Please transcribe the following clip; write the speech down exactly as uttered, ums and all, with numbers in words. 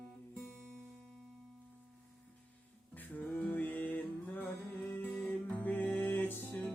그 옛날에 맺은.